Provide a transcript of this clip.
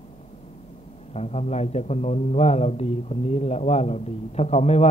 หากำไรจากคนโน้นว่าเราดีคนนี้ว่าเราดีถ้าเขาไม่ว่า